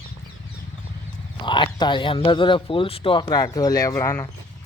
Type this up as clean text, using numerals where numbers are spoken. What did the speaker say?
આ તારી અંદર તો ફૂલ સ્ટોક રાખ્યો લેબડાનો.